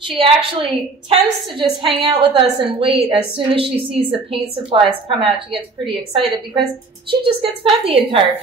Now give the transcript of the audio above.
She actually tends to just hang out with us and wait. As soon as she sees the paint supplies come out, she gets pretty excited because she just gets fed the entire